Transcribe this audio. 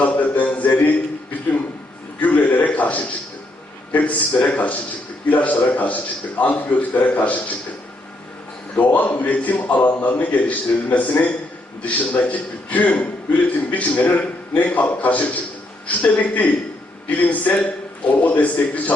Ve benzeri bütün gübrelere karşı çıktık. Pestisitlere karşı çıktık, ilaçlara karşı çıktık, antibiyotiklere karşı çıktık. Doğal üretim alanlarını geliştirilmesini dışındaki bütün üretim biçimlerine karşı çıktık. Şu demek değil, bilimsel o destekli.